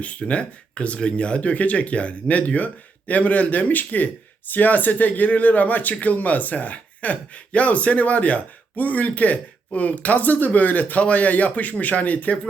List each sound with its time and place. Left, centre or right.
0.0 s speech: left